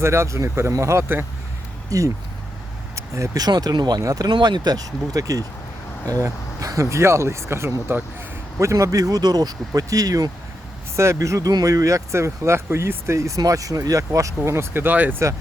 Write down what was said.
Заряджений перемагати. І пішов на тренування. На тренуванні теж був такий в'ялий, скажімо так. Потім на бігову дорожку потію, все, біжу, думаю, як це легко їсти і смачно, і як важко воно скидається.